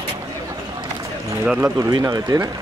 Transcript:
Mirad la turbina que tiene.